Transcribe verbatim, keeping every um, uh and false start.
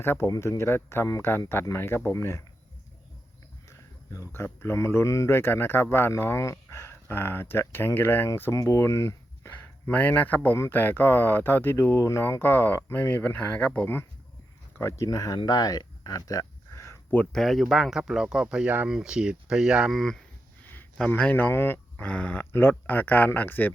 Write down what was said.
ครับผมถึงจะได้ทำการตัดไหมครับผมเนี่ย ดูครับเรามาลุ้นด้วยกันนะครับว่าน้อง อาจะแข็งแรงสมบูรณ์ ไหมนะครับผมแต่ก็เท่าที่ดูน้องก็ไม่มีปัญหาครับผม ก็กินอาหารได้อาจจะ ปวดแผลอยู่บ้างครับ เราก็พยายามฉีดพยายาม ทำให้น้องอาลดอาการอักเสบ